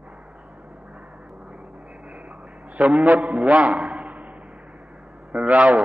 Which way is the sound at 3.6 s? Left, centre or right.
Centre.